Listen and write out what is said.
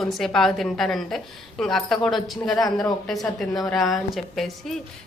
కొంతసేపు ఆగి తింటానంటే ఇంకా అత్త కూడా వచ్చింది కదా, అందరం ఒకటేసారి తిందాంరా అని చెప్పేసి.